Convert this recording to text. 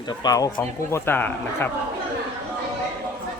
กระเป๋าของคูโบต้านะครับ